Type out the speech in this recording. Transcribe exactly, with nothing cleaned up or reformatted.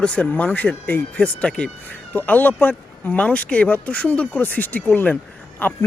করেছেন মানুষের এই ফেসটাকে। তো আল্লাহ পাক মানুষকে এভাবে এত সুন্দর করে সৃষ্টি করলেন। আপনি।